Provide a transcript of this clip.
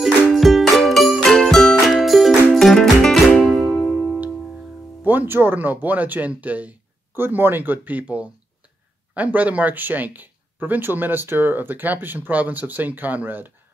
Buongiorno, buona gente. Good morning, good people. I'm Brother Mark Schenk, Provincial Minister of the Capuchin Province of St. Conrad.